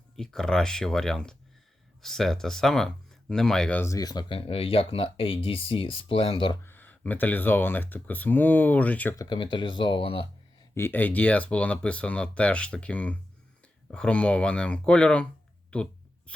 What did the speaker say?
І кращий варіант. Все те саме. Немає, звісно, як на ADC Splendor металізованих таких смужечок, така металізована. І ADS було написано теж таким хромованим кольором. Тут.